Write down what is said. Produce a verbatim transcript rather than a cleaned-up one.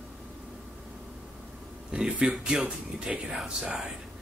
And you feel guilty and you take it outside.